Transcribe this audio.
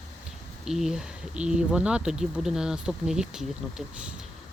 І вона тоді буде на наступний рік квітнути.